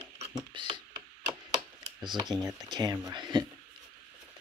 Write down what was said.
Oops. I was looking at the camera.